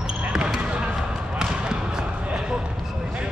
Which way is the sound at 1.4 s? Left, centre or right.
Centre.